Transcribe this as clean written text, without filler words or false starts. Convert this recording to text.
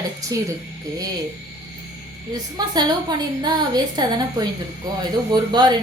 கிடச்சிருக்கு. இது சும்மா செலவு பண்ணியிருந்தா வேஸ்ட்டாக தானே போயிருந்துருக்கும். ஏதோ ₹1.